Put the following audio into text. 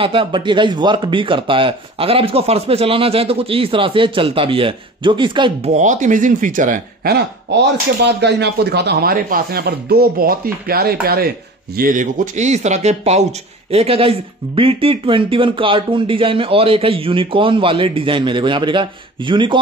आता है, बट ये गाइस वर्क भी करता है। अगर आप इसको फर्श पे चलाना चाहें तो कुछ इस तरह से चलता भी है, जो कि इसका एक बहुत ही अमेजिंग फीचर है, है ना। और इसके बाद गाइस मैं आपको दिखाता हूं, हमारे पास यहाँ पर दो बहुत ही प्यारे प्यारे, ये देखो कुछ इस तरह के पाउच। एक है guys BT21 cartoon design में और एक है यूनिकॉर्न वाले डिजाइन में। देखो यहाँ पे देखा यूनिकॉर्न।